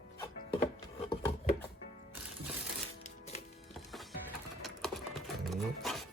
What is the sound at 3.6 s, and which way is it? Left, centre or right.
Music, centre.